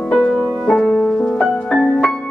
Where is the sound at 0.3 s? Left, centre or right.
Centre.